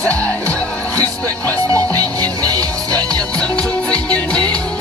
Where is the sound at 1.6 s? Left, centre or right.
Right.